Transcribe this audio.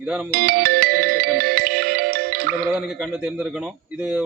இதான் நம்ம இந்த முறை தான் நீங்கள் கண்ணு தேர்ந்தெடுக்கணும். இது.